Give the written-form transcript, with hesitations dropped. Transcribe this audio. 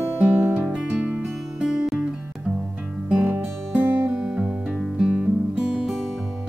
(no speech)